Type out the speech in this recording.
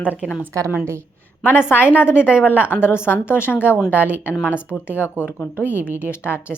అందరికీ నమస్కారం అండి. మన సాయినాథుని దయ వల్ల అందరూ సంతోషంగా ఉండాలి అని మనస్ఫూర్తిగా కోరుకుంటూ ఈ వీడియో స్టార్ట్.